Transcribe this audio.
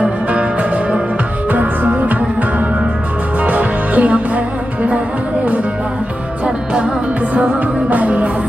같지만 기억나 그날의 우리가 잡았던 그 손 말이야.